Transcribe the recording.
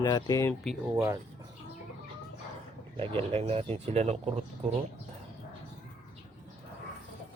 Natin PO1. Lagyan lang natin sila ng kurot-kurot.